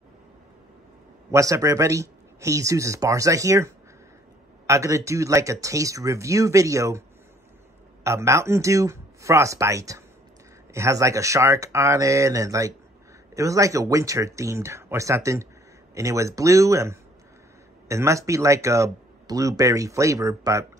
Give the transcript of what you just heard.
What's up, everybody? Jesus Esparza here. I'm gonna do like a taste review video of Mountain Dew Frostbite. It has like a shark on it, and like it was like a winter themed or something. And it was blue, and it must be like a blueberry flavor, but